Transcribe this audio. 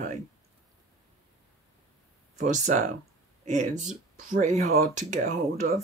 For sale. It's pretty hard to get hold of.